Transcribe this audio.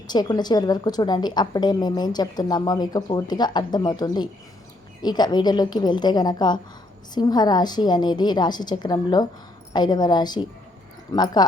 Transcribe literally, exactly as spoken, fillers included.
చేయకుండా చివరి వరకు చూడండి. అప్పుడే మేమేం చెప్తున్నామో మీకు పూర్తిగా అర్థమవుతుంది. ఇక వీడియోలోకి వెళ్తే గనక సింహరాశి అనేది రాశి చక్రంలో ఐదవ రాశి. మక.